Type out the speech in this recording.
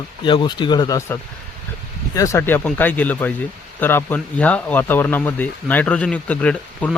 या गोष्टी घडत असतात. यासाठी आपण काय केलं पाहिजे, तर आपण ह्या वातावरणामध्ये नायट्रोजनयुक्त ग्रेड पूर्ण.